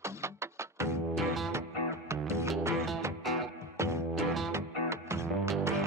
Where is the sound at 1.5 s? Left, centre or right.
Right.